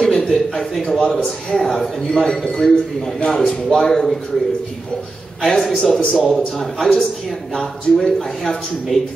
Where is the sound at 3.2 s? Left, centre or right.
Left.